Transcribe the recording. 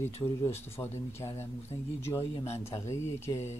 Territory رو استفاده می‌کردن، می‌گفتن یه جایی منطقه‌ایه که.